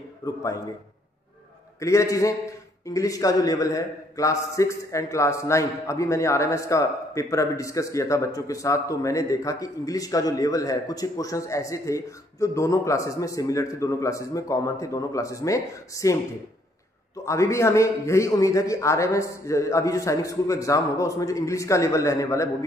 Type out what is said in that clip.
रुक पाएंगे। क्लियर है चीज़ें? इंग्लिश का जो लेवल है class 6 and class 9, अभी मैंने RMS का पेपर अभी डिस्कस किया था बच्चों के साथ, तो मैंने देखा कि इंग्लिश का जो लेवल है, कुछ एक क्वेश्चंस ऐसे थे जो दोनों क्लासेस में सिमिलर थे, दोनों क्लासेस में कॉमन थे, दोनों क्लासेस में सेम थे। तो अभी भी हमें यही उम्मीद है कि RMS अभी जो सैनिक स्कूल का एग्जाम होगा उसमें जो इंग्लिश का लेवल रहने वाला है वो भी।